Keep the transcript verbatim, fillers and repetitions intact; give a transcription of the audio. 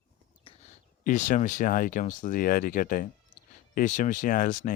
ഈശോ മിശിഹായ്ക്കും സ്തുതിയായിരിക്കട്ടെ. ഈശോ മിശിഹായിൽ സ്നേഹ.